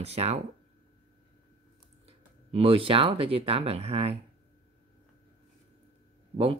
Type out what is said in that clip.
6. 16 ta chia 8 bằng 2. 4.